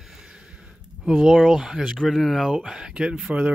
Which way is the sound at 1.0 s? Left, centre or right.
Centre.